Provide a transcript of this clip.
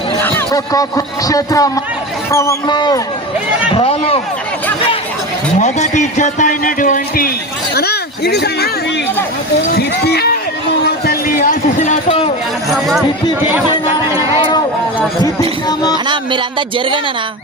యొక్క కురుక్షేత్ర క్రమంలో డ్రాలో మొదటి జత అయినటువంటి శ్రీ శ్రీ సిద్ధి తల్లి ఆశీస్సులతో సిద్ధి జయనారాయణ గారు, సిద్ధి గ్రామం. అన్నా, మీరంతా జరగండి అన్నా.